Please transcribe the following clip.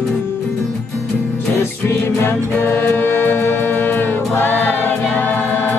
Just remember what